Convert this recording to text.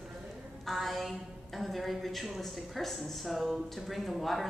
I am a very ritualistic person, so to bring the water